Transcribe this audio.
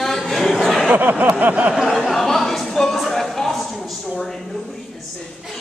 I bought these clothes at a costume store and nobody has said.